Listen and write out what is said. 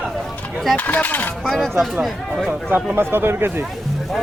চাপলা মাছ, খয়রা। চাপলা। আচ্ছা, চাপলা মাছ কত করে কেজি?